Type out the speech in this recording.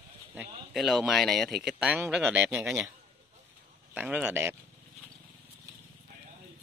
Đây, cái lô mai này thì cái tán rất là đẹp nha cả nhà. Tán rất là đẹp.